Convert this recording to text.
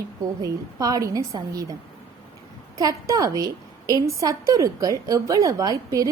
போகையில் பாடின சங்கீதம். கர்த்தாவே, என் சத்துருக்கள் எவ்வளவாய்.